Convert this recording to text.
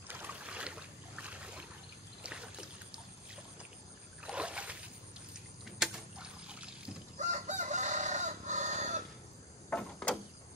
(no speech)